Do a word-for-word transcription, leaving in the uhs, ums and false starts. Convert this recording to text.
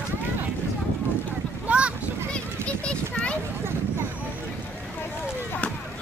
Is deze vijf?